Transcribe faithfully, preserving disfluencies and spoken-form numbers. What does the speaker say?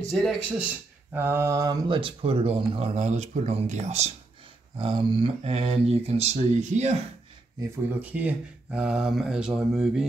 Z-axis, um, let's put it on, I don't know, let's put it on Gauss. Um, and you can see here, if we look here, um, as I move in,